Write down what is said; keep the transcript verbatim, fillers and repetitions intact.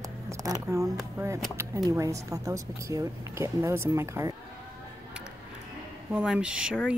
As background for it. Anyways, thought those were cute. Getting those in my cart. Well, I'm sure